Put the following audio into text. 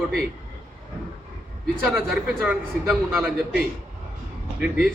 విచారణ జరిపించడానికి సిద్ధంగా ఉండాలని చెప్పి నేను.